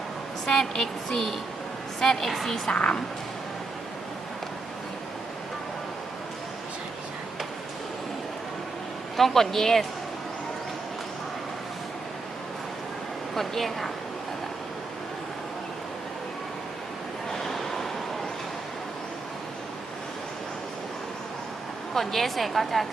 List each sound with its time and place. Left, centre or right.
0.4 s a woman's voice: centre
2.6 s a woman's voice: left
9.1 s a woman's voice: centre
13.3 s a woman's voice: centre
17.3 s waves: centre
21.9 s a woman's voice: centre